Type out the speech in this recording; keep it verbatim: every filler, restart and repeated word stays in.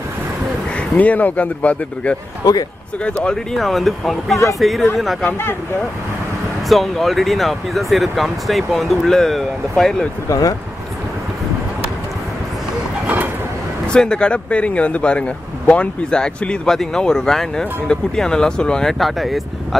நீ என்ன உட்காந்துட்டு பார்த்துட்டு இருக்க? Okay, so guys, already நான் வந்து அவங்க பீஸா செய்கிறது நான் காமிச்சிட்டு இருக்கேன். ஸோ அவங்க ஆல்ரெடி நான் பீஸா செய்கிறது காமிச்சிட்டேன். இப்போ வந்து உள்ள அந்த ஃபயரில் வச்சுருக்காங்க. ஸோ இந்த கடை பேர் இங்கே வந்து பாருங்கள், பான் பீஸா. ஆக்சுவலி இது பார்த்தீங்கன்னா ஒரு வேனு, இந்த குட்டி யானைலாம் சொல்லுவாங்க, டாடா ஏஸ்.